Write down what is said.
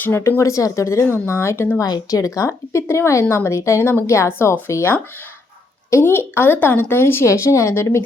കാഷ്നട്ടും കൂടെ ചേർത്ത് കൊടുത്തിട്ട് നന്നായിട്ടൊന്ന് വഴറ്റിയെടുക്കാം. ഇപ്പം ഇത്രയും വഴന്നാൽ മതി കേട്ടോ. ഇനി നമുക്ക് ഗ്യാസ് ഓഫ് ചെയ്യാം. ഇനി അത് തണുത്തതിന് ശേഷം ഞാനിതൊരു